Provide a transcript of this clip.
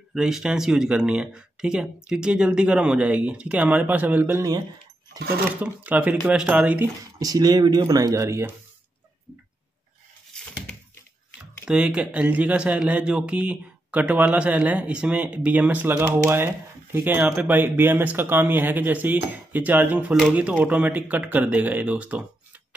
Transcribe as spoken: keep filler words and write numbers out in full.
Resistance use करनी है, ठीक है, क्योंकि ये जल्दी गर्म हो जाएगी, ठीक है, हमारे पास अवेलेबल नहीं है, ठीक है दोस्तों। काफ़ी रिक्वेस्ट आ रही थी इसीलिए वीडियो बनाई जा रही है। तो एक एल जी का सेल है जो कि कट वाला सेल है, इसमें B M S लगा हुआ है, ठीक है। यहाँ पे B M S का काम यह है कि जैसे ही ये चार्जिंग फुल होगी तो ऑटोमेटिक कट कर देगा ये दोस्तों।